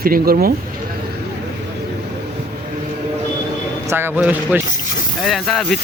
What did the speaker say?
Fitting করবো। চাকা পরিষ্কার, এই দেখেন চাকা।